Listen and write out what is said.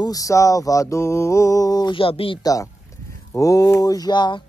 O Salvador hoje habita, hoje.